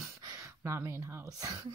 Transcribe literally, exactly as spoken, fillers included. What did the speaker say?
Not main house.